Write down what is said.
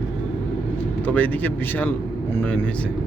তবে এদিকে বিশাল উন্নয়ন হয়েছে।